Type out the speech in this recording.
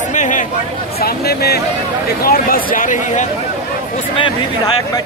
में है, सामने में एक और बस जा रही है, उसमें भी विधायक बैठे।